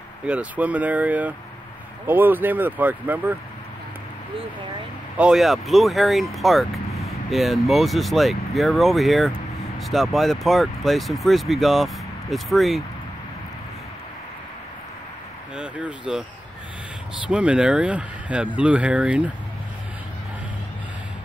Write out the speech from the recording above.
They got a swimming area. Oh, what was the name of the park, remember? Blue Heron. Oh yeah, Blue Heron Park in Moses Lake. If you're ever over here, stop by the park, play some Frisbee golf. It's free. Yeah, here's the swimming area at Blue Heron.